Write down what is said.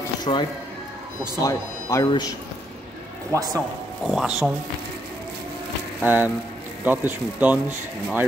To try croissant. Irish croissant. Croissant. Got this from Dunnes, an